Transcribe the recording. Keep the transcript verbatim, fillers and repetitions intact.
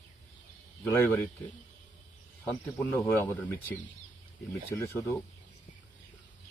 জোলাইবাড়িতে শান্তিপূর্ণভাবে আমাদের মিছিল। এই মিছিলে শুধু।